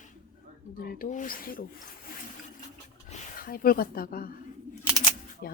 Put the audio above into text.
오늘도 새로 하이볼 갔다가.